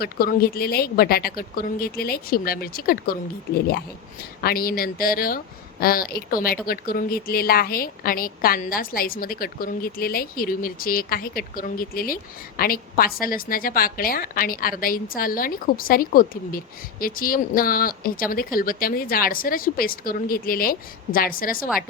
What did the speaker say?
Cut करून घेतलेला आहे, एक बटाटा कट करून घेतलेला आहे, एक शिमला मिरची कट करून घेतलेली आहे आणि नंतर एक टोमॅटो कट करून घेतलेला आहे आणि एक कांदा स्लाईसमध्ये कट करून घेतलेला आहे. हिरवी मिरची एक आहे कट करून घेतलेली आणि एक 5-6 लसणाच्या पाकळ्या आणि अर्धा इंच आलं आणि खूप सारी कोथिंबीर. याची ह्याच्यामध्ये खलबत्त्यामध्ये जाडसर अशी पेस्ट करून घेतलेली आहे, जाडसर असं वाटून.